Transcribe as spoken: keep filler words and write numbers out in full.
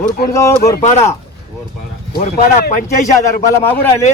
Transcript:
गोरकुंडजवळ घोरपाडा, घोरपाडा पंच्याऐंशी हजार रुपयाला मागू राहिले.